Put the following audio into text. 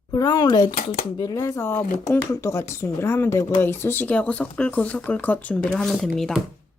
브라운 레드도 준비를 해서 목공풀도 같이 준비를 하면 되고요. 이쑤시개하고 섞을 것 준비를 하면 됩니다.